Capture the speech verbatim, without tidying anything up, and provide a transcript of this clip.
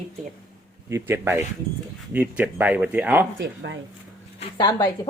ยี่สิบเจ็ด ยี่สิบเจ็ดใบ ยี่สิบเจ็ด ยี่สิบเจ็ดใบวะเจ๊เอ้า เจ็ดใบ อีกสามใบสิ